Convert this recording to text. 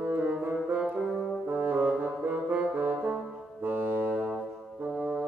(no speech)